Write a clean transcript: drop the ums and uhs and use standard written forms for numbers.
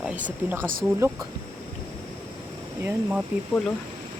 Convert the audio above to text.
Ay, sa pinakasulok. Ayan, mga people, oh.